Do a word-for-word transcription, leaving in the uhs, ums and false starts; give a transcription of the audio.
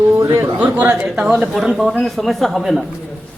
দূর করা যায়, তাহলে পঠন পাঠনের সমস্যা হবে না।